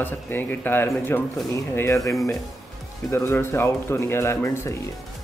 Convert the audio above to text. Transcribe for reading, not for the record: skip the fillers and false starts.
सकते हैं कि टायर में जंप तो नहीं है या रिम में इधर उधर से आउट तो नहीं है, अलाइनमेंट सही है।